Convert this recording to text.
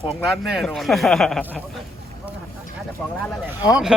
ของร้านแน่นอนเลย หาเจ้าของร้านแล้วแหละ อ๋อ